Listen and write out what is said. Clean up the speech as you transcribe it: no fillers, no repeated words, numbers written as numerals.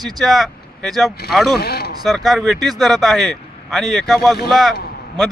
च्या ह्याच्या आडून सरकार वेठीस धरत आहे आणि एका बाजूला.